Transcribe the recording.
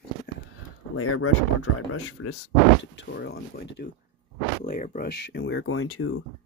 Layer brush or dry brush. For this tutorial, I'm going to do layer brush, and we are going to